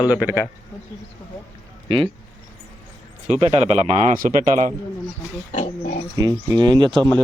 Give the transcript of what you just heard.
చూపెట్టక. చూపెట్టాలా పిల్లమ్మా, చూపెట్టాలా? ఏం చేస్తావు మళ్ళీ?